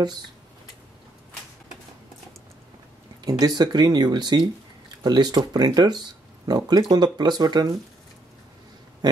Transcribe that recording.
In this screen you will see a list of printers. Now click on the plus button.